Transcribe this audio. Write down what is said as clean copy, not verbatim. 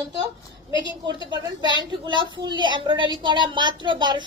Making করতে পারবেন। Pant গুলা ফুললি এমব্রয়ডারি করা, মাত্র 1200।